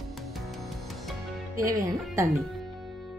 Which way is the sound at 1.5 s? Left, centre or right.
Centre.